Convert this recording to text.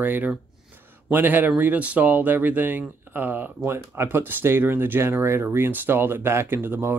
Went ahead and reinstalled everything. I put the stator in the generator, reinstalled it back into the motor.